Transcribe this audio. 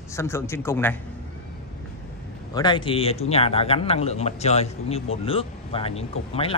Sân thượng trên cùng này. Ở đây thì chủ nhà đã gắn năng lượng mặt trời cũng như bồn nước và những cục máy lạnh.